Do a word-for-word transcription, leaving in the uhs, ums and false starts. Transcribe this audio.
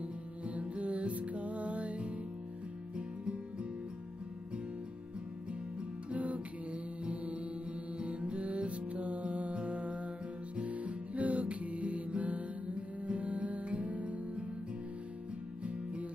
In the sky, looking the stars, looking man. You.